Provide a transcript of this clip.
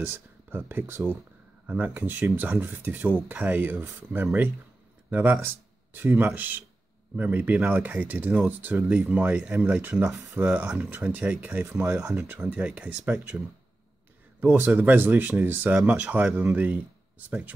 Per pixel, and that consumes 154K of memory. Now that's too much memory being allocated in order to leave my emulator enough for 128K for my 128K Spectrum. But also the resolution is much higher than the Spectrum.